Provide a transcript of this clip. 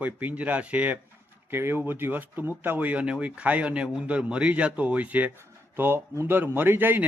કોઈ પિંજરા છે કે એવું બધી વસ્તુ મૂકતા હોય અને એ ખાઈ અને ઉંદર મરી જતો હોય છે. તો ઉંદર મરી જાય ને.